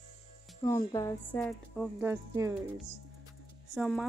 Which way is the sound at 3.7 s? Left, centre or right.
Centre.